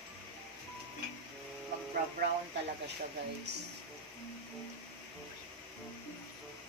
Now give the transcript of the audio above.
Magbra-brown talaga siya, guys.